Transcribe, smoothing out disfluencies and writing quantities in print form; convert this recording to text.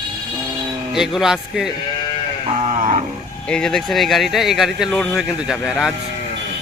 এগুলো আজকে এই যে দেখছেন এই গাড়িটা, এই গাড়িতে লোড হয়ে কিন্তু যাবে। আর আজ